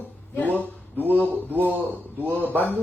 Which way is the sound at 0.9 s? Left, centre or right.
Right.